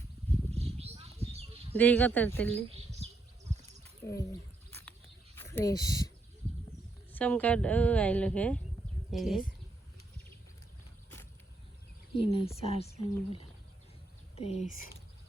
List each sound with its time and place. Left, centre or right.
0.5 s a sound: right
1.7 s a woman's voice: centre
4.0 s bird: centre
5.4 s speech: centre
7.1 s a woman's voice: centre
12.1 s a woman's voice: centre